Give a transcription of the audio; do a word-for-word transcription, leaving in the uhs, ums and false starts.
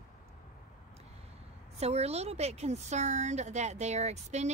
So we're a little bit concerned that they are expending.